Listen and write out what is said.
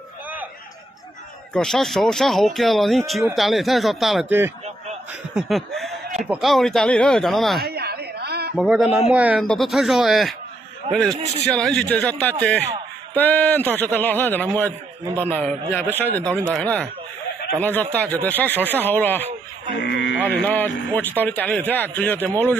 Có sát số sát hậu kia là những chịu ta lên thế cho ta là chứ chỉ bảo cao đi ta lên đó cho nó nè mà người ta nói mua nó tôi thấy rồi đây là xe là gì chơi cho ta chơi tên thôi cho ta lo ra cho nó mua nó là nhà biết sai tiền tàu lên đời nè cho nó cho ta chỉ để sát số sát hậu rồi à thì nó我知道你家里天，直接点摩路。